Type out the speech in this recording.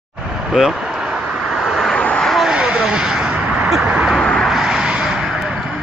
왜요? 하더라고.